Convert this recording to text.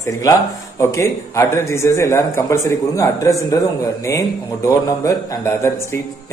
சரிங்களா? Okay, address details எல்லாரும் compulsory கொடுங்க. அட்ரஸ்ன்றது உங்க நேம், உங்க door number and other street.